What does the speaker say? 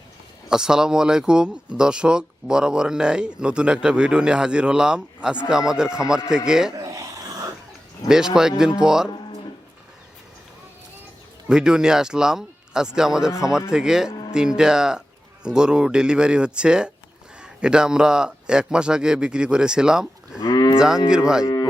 আসসালামু আলাইকুম দর্শক, বরাবর ন্যায় নতুন একটা ভিডিও নিয়ে হাজির হলাম। আজকে আমাদের খামার থেকে বেশ কয়েকদিন পর ভিডিও নিয়ে আসলাম। আজকে আমাদের খামার থেকে তিনটা গরু ডেলিভারি হচ্ছে। এটা আমরা এক মাস আগে বিক্রি করেছিলাম। জাহাঙ্গীর ভাই।